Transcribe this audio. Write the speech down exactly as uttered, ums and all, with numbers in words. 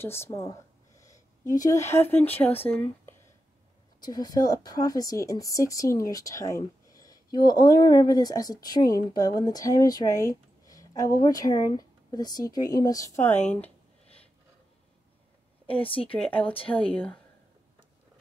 Still small. You two have been chosen to fulfill a prophecy in sixteen years' time. You will only remember this as a dream, but when the time is right, I will return with a secret you must find, and a secret I will tell you.